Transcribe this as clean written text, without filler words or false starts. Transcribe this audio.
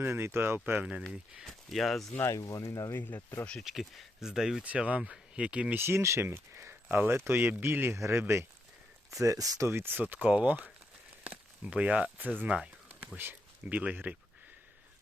То я впевнений. Я знаю, вони на вигляд трошечки здаються вам якимись іншими, але то є білі гриби. Це 100%, бо я це знаю. Ось білий гриб.